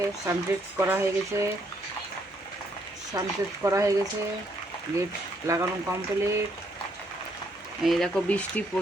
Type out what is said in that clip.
Suntex করা হয়ে গেছে, সানটেক্স করা হয়ে গেছে, গেট লাগানো কমপ্লিট। এই দেখো বৃষ্টি।